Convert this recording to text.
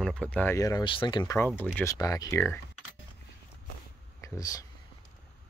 I'm gonna put that yet. I was thinking probably just back here, because